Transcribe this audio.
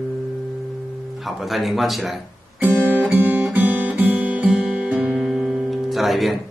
好，把它连贯起来，再来一遍。